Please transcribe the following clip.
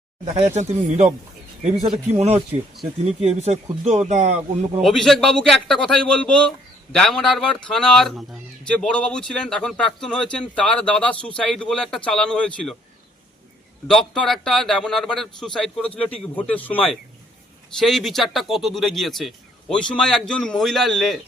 দেখা যাচ্ছেন তিনি নীরব, এই বিষয়টা কি মনে হচ্ছে যে তিনি কি এই বিষয়ে ক্ষুব্ধ না অন্য কোনো? অভিষেক বাবুকে একটা কথাই বলবো, ডায়মন্ড হারবার থানার যে বড়বাবু ছিলেন, এখন প্রাক্তন হয়েছেন, তার দাদা সুসাইড বলে একটা চালানো হয়েছিল। ডক্টর একটা ডায়মন্ড হারবারের সুসাইড করেছিল ঠিক ভোটের সময়। সেই বিচারটা কত দূরে গিয়েছে? ওই সময় একজন মহিলা।